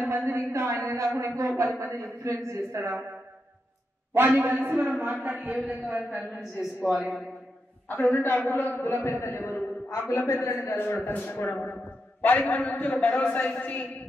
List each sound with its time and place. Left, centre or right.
0.1 s a man's voice: right
1.8 s a man's voice: right
2.2 s a man's voice: right
4.6 s a man's voice: right
6.1 s a man's voice: centre
7.9 s a man's voice: left
9.8 s a man's voice: left